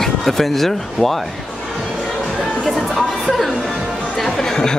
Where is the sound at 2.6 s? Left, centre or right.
Centre.